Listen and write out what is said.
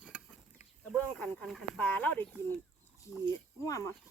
กระเบื้องคันปลาเราได้กินขี้ง่วมา